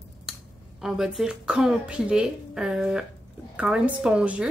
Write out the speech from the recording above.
On va dire complet, quand même spongieux.